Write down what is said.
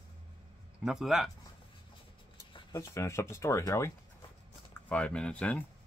Enough of that. Let's finish up the story, shall we? 5 minutes in.